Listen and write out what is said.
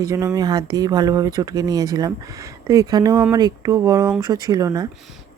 জন্য আমি হাত দিয়েই ভালোভাবে চটকে নিয়েছিলাম। তো এখানেও আমার একটুও বড় অংশ ছিল না।